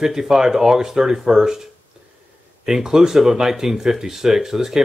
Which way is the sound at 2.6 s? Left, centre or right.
Centre.